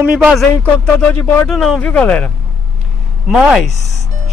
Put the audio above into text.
Não me baseio em computador de bordo não, viu, galera? Mas